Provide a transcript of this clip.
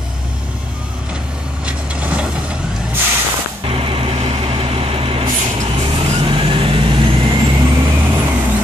(no speech)